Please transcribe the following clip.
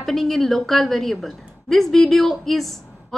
Happening in local variable. This video is